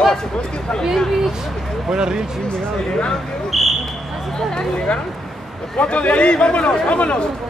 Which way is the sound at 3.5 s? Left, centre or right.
Centre.